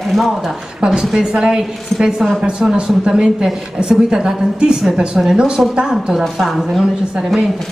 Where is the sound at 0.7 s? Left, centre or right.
Centre.